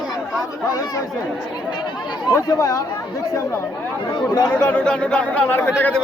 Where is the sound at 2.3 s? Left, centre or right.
Left.